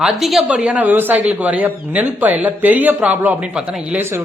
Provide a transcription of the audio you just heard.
அதிகப்படியான விவசாயிகளுக்கு வரைய நெல் பயிர்ல பெரிய ப்ராப்ளம் அப்படின்னு பார்த்தோன்னா இலை.